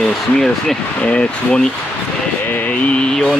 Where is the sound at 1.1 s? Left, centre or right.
Centre.